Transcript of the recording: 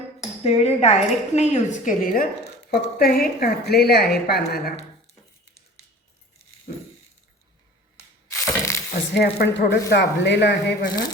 तेल डायरेक्ट नाही यूज केलेलं, फक्त हे घातलेलं आहे पानाला. असे आपण थोडं दाबलेलं आहे बघा.